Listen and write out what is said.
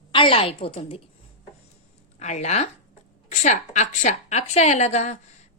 అళ్ళ అయిపోతుంది. అళ్ళ క్ష అక్ష. అక్ష ఎలాగా?